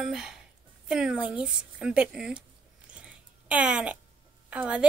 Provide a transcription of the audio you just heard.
Finley's and Bitten, and I love it.